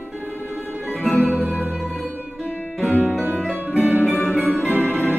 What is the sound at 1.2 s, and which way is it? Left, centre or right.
Music, right.